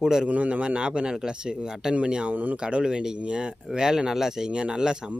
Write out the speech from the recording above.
கூட இருக்கணும். இந்த மாதிரி 40 நாள் கிளாஸ் அட்டன் பண்ணி ஆகணும்னு கடவுளை வேண்டிக்கிங்க. வேலை நல்லா செய்யுங்க, நல்லா.